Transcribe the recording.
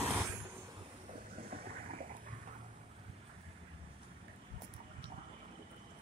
(no speech)